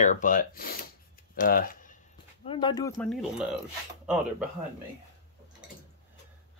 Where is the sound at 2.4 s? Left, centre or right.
Centre.